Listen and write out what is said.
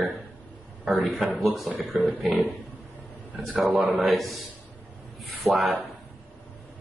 Already kind of looks like acrylic paint. It's got a lot of nice flat